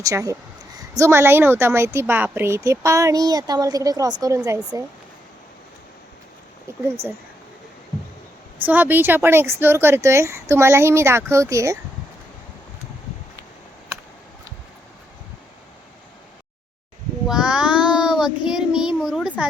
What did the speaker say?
आहे जो मलाही नव्हता माहिती. बापरे, इथे पाणी. आता मला तिकडे क्रॉस करून जायचं आहे. इकडून चल. सो हा बीच आपण एक्सप्लोअर करतोय, तुम्हालाही मी दाखवते. वाव, अखेर मी मुरुड.